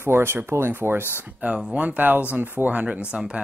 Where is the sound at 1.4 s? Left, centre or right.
Right.